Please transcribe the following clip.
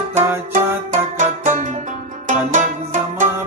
تا چاته کتل، خلک زما.